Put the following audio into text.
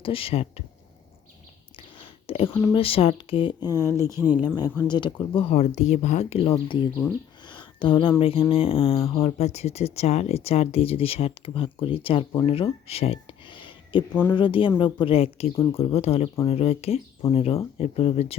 60। তো এখন আমরা 60কে লিখে নিলাম। এখন যেটা করব, হর দিয়ে ভাগ, লব দিয়ে গুণ। তাহলে আমরা এখানে হর পাচ্ছি হচ্ছে 4। এই 4 দিয়ে যদি 60কে ভাগ করি, 4 15 60। এই 15 দিয়ে আমরা উপরে 1কে গুণ করব, তাহলে 15 একে 15, এরপর হবে।